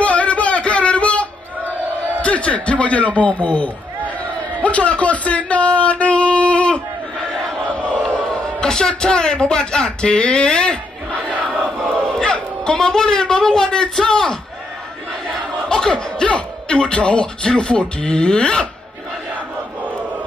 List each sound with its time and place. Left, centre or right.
0.0 s a sound: left
2.2 s a man's voice: left
8.3 s a man's voice: left
10.0 s speech: left
11.1 s crowd: left
11.6 s a sound: left
15.7 s music: left
16.3 s speech: left